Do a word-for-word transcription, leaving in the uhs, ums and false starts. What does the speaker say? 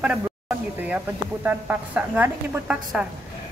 Pada belum gitu ya, penjemputan paksa, nggak ada yang jemput paksa.